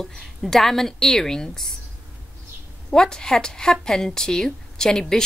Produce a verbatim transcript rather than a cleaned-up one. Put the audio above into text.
Diamond earrings. What had happened to Jenny Bishop?